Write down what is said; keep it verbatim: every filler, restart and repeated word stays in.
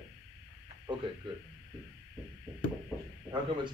Okay, good. How come it's